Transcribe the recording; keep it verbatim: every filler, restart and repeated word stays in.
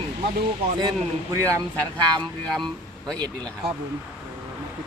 มาดูก่อน เส้นบุรีรัมย์สารคามบุรีรัมย์ร้อยเอ็ดนี่แหละครับ ครับผมโอ้มาติด